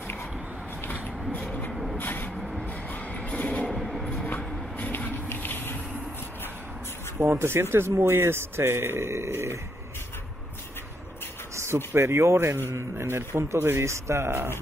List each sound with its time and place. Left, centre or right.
1.7 s vehicle: centre
2.0 s vehicle: left
2.3 s vehicle: centre
2.9 s music: left
3.7 s train: centre
4.4 s a sound: left
4.9 s a sound: left
7.2 s speech: right
11.5 s speech: right